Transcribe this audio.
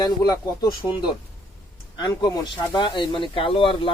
ডিজাইনগুলা কত সুন্দর, আনকমন, সাদা মানে কালো আর লাল।